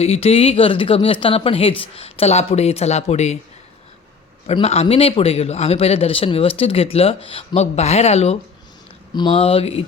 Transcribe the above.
इथेही गर्दी कमी असताना पण हेच, चला पुढे, चला पुढे. पण मग आम्ही नाही पुढे गेलो. आम्ही पहिले दर्शन व्यवस्थित घेतलं, मग बाहेर आलो. मग.